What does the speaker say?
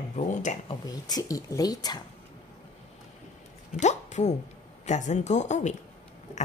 Roll them away to eat later. Dog poo doesn't go away.